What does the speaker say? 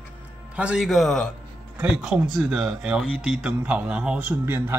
它是一个可以控制的 LED 灯泡，然后顺便它。